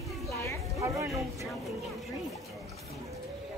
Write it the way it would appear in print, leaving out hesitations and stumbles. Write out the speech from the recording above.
How do I know?